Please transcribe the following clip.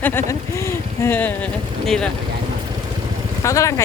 เออนี่แหละ เขากำลังข